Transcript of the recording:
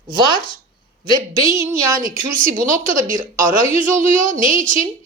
Var ve beyin yani kürsi bu noktada bir arayüz oluyor. Ne için?